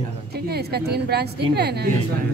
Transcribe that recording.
ठीक है, इसका 3 ब्रांच दिख रहा है ना।